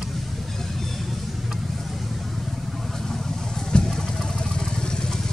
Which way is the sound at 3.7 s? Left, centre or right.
Left.